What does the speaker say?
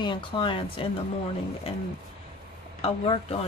Clients in the morning, and I worked on.